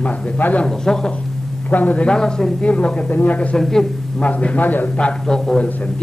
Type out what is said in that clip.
Más le fallan los ojos. Cuando he llegado a sentir lo que tenía que sentir, más le falla el tacto o el sentido.